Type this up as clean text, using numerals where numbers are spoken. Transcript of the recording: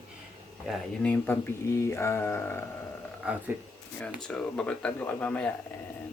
Yeah, yun na yung pang PE outfit. Yun. So, babaliktad ko kayo mamaya. And